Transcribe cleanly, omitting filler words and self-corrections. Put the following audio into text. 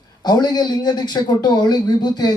ಅವಳಿಗೆ ಲಿಂಗ ದೀಕ್ಷೆ ಕೊಟ್ಟು ಅವಳಿಗೆ ವಿಭೂತಿ.